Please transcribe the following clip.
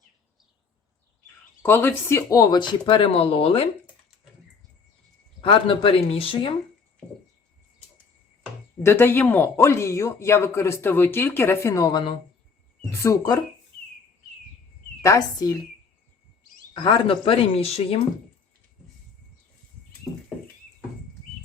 Коли всі овочі перемололи, гарно перемішуємо. Додаємо олію, я використовую тільки рафіновану, цукор та сіль. Гарно перемішуємо.